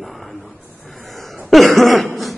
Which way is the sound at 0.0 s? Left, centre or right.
Centre.